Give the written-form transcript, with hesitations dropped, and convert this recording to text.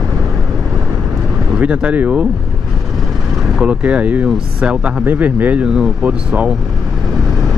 No vídeo anterior, coloquei aí, o céu tava bem vermelho no pôr do sol.